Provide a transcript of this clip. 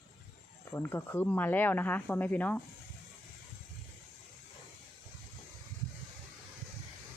ฝนก็ครึ้มมาแล้วนะคะพ่อแม่พี่น้อง